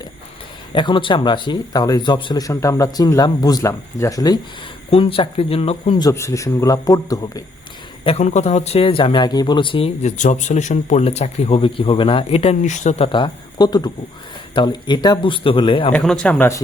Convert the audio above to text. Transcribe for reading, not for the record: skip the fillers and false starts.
এখন হচ্ছে আমরা আসি, তাহলে এই জব সলিউশনটা আমরা চিনলাম, বুঝলাম যে আসলে কোন চাকরির জন্য কোন জব সলিউশনগুলো পড়তে হবে। এখন কথা হচ্ছে যে আমি আগেই বলেছি যে জব সলিউশন পড়লে চাকরি হবে কি হবে না, এটার নিশ্চয়তাটা কতটুকু, তাহলে এটা বুঝতে হলে এখন হচ্ছে আমরা আসি।